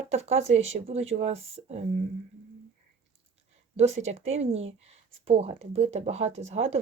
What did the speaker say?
Карта вказує, що будуть у вас досить активні спогади, будете багато згадувати.